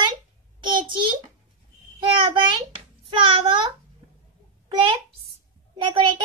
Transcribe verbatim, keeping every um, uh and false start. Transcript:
Kechi, hairband, flower, clips, decorative.